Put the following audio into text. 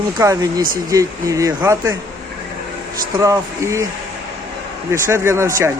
Руками не сидеть, не лягати. Штраф і лише для навчання.